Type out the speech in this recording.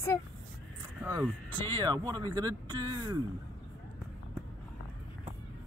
Oh dear, what are we going to do?